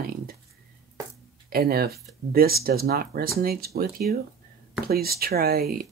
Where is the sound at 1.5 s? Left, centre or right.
Right.